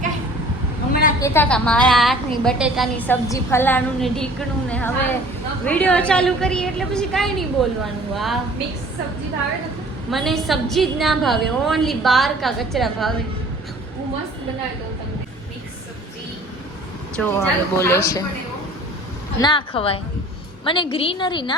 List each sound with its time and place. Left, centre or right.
1.2 s a woman's voice: centre
10.1 s a woman's voice: centre
17.2 s speech: centre
19.4 s speech: centre